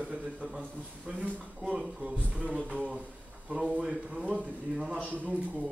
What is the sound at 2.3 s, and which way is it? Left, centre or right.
A man's voice, right.